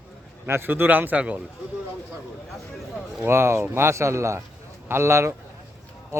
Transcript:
না শুধু রাম ছাগল? ওয়াও, মাশাআল্লাহ, আল্লাহর।